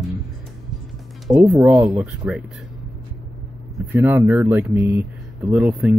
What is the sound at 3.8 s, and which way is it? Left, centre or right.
Speech, centre.